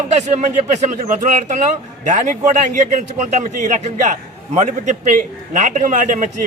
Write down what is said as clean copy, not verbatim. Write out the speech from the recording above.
అవకాశం ఇమ్మని చెప్పేసి మంచి బతులాడుతున్నాం. దానికి కూడా అంగీకరించుకుంటాం. ఈ రకంగా మలుపు తిప్పి నాటకం ఆడే మంచి.